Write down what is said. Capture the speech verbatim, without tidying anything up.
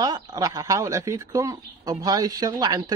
راح أحاول افيدكم بهاي الشغلة عن.